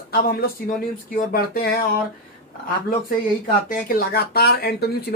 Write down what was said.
अब हम लोग सिनोनिम्स की ओर बढ़ते हैं और आप लोग से यही कहते हैं कि लगातार एंटोनिम।